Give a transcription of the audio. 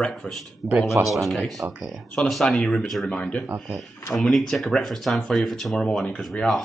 Breakfast. Breakfast only. Okay. Yeah. So on a sign in your room as a reminder. Okay. And we need to take a breakfast time for you for tomorrow morning because we are